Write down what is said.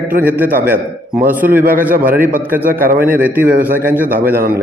Tractor घेतले ताब्यात. महसूल विभागाच्या भरारी पथकाच्या कारवाईने रेती व्यावसायिकांचे धाबे दणाणले.